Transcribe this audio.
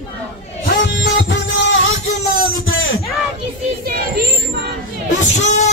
हम अपना हक मांगते, ना किसी से भीख मांगते। उसको।